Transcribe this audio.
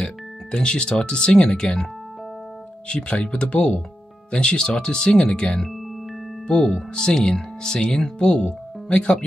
Then she started singing again. She played with the ball. Then she started singing again. Ball, singing, singing, ball. Make up